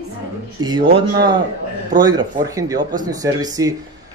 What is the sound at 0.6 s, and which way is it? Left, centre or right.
Speech, centre.